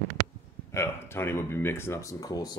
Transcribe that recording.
Oh, Tony would be mixing up some cool